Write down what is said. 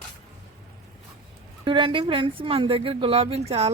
చూడండి ఫ్రెండ్స్, మన దగ్గర గులాబీలు చాలా.